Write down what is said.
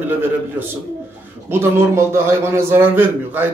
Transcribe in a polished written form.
Bile verebiliyorsun. Bu da normalde hayvana zarar vermiyor. Gayet.